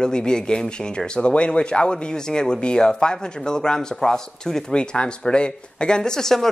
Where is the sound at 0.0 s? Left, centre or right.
Centre.